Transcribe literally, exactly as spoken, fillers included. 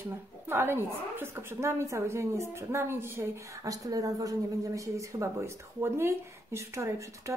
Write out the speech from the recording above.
No ale nic, wszystko przed nami, cały dzień jest przed nami. Dzisiaj aż tyle na dworze nie będziemy siedzieć chyba, bo jest chłodniej niż wczoraj, przedwczoraj.